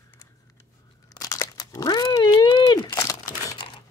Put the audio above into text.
Raid!